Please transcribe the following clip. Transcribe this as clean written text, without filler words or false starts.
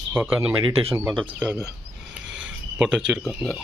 உக்காந்து மெடிடேஷன் பண்ணுறதுக்காக போட்டு வச்சுருக்காங்க.